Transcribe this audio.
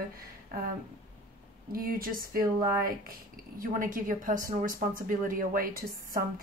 You just feel like you want to give your personal responsibility away to something.